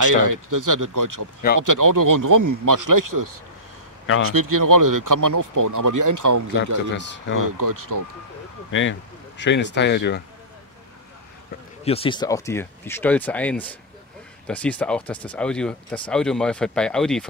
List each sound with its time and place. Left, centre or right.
0.0 s speech: right
6.9 s speech: left
7.3 s speech: right
9.4 s speech: left
11.8 s speech: centre